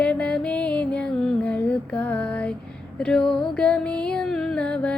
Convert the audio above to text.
ഞങ്ങൾക്കായി. രോഗമിയെന്നവ.